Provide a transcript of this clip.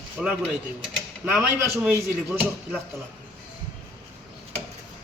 OLA ঘুরাইতে হইব। নামাইবার সময় easily, কোনো শক্তি লাগতো না।